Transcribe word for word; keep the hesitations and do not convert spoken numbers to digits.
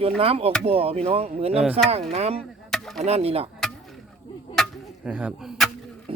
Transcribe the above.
จนน้ำออกบ่อพี่น้องเหมือนน้ำสร้างน้ำอันนั้นนี่ล่ะ นะครับ